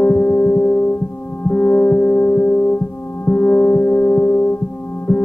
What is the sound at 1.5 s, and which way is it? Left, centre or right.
Music, left.